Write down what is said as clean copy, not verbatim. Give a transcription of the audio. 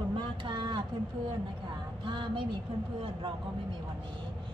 คุณมากค่ะเพื่อนๆนะคะ ถ้าไม่มีเพื่อนๆเราก็ไม่มีวันนี้